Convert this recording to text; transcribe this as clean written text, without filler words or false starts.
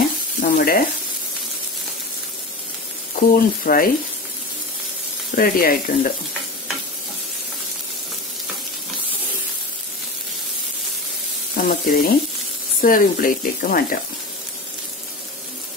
നമ്മുടെ കൂൺ fry ready ആയിട്ടുണ്ട്. നമുക്കിതിനി സെർവിങ് പ്ലേറ്റിലേക്ക് മാറ്റാം.